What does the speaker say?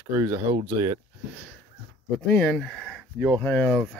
Screws that holds it. But then you'll have